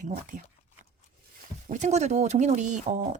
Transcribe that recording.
된 것 같아요. 우리 친구들도 종이놀이.